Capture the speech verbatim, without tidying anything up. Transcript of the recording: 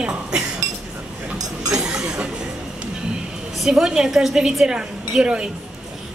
Сегодня каждый ветеран – герой.